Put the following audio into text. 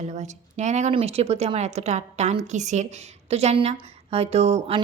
ভালোবাসি। জানি না কেন মিষ্টির প্রতি আমার এতটা টান কিসের, তো জানি না, হয়তো। অনেক।